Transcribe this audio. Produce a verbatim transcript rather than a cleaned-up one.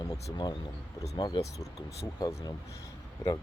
Emocjonalną. Rozmawia z córką, słucha z nią, reaguje.